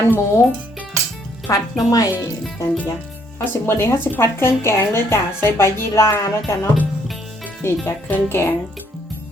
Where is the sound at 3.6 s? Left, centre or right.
Left.